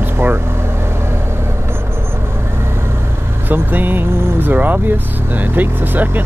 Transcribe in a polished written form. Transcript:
Park. Some things are obvious and it takes a second.